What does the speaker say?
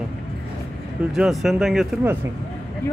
Gülcan senden getirmesin.